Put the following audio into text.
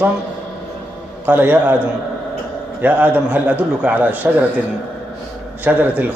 قال يا آدم هل أدلك على شجرة.